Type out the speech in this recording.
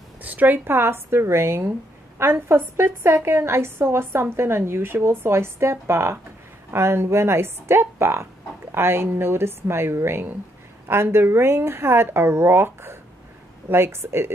Straight past the ring, and for a split second I saw something unusual, so I stepped back, and when I stepped back, I noticed my ring, and the ring had a rock, like